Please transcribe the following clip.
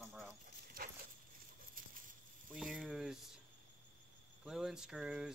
Row. We used glue and screws.